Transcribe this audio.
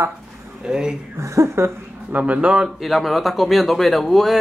Ey. La menor, y la menor está comiendo, mira,